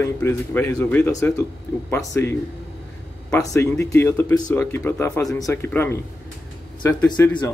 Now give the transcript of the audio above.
A empresa que vai resolver, tá certo? Eu passei, indiquei outra pessoa aqui para estar fazendo isso aqui para mim, certo? Terceirizando.